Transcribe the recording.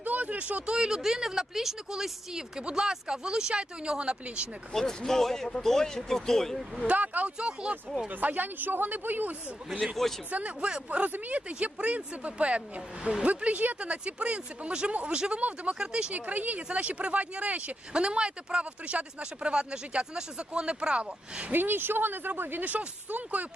Підозрюю, що у тої людини в наплічнику листівки. Будь ласка, вилучайте у нього наплічник. От в тої, в тої і в тої. Так, а у цього хлопця. А я нічого не боюсь. Ми не хочемо. Це не ви розумієте, є принципи певні. Ви плюєте на ці принципи. Ми живемо в демократичній країні. Це наші приватні речі. Ви не маєте права втручатись в наше приватне життя. Це наше законне право. Він нічого не зробив. Він йшов з сумкою.